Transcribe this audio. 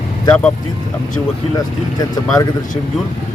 त्या बाबतीत आमचे वकील असतील, त्यांचं मार्गदर्शन घेऊन.